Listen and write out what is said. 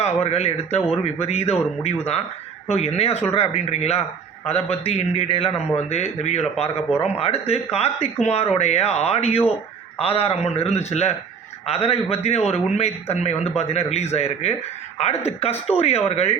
அவர்கள் எடுத்த ஒரு விபரீத ஒரு முடிவு தான். ஸோ என்னையா சொல்கிற அப்படின்றீங்களா? அதை பற்றி இன் டீட்டெயிலாக நம்ம வந்து இந்த வீடியோவில் பார்க்க போகிறோம். அடுத்து கார்த்திக் குமாரோடைய ஆடியோ ஆதாரம் ஒன்று இருந்துச்சுல்ல, அதனை பற்றின ஒரு உண்மைத்தன்மை வந்து பார்த்தீங்கன்னா ரிலீஸ் ஆகிருக்கு. அடுத்து கஸ்தூரி அவர்கள்.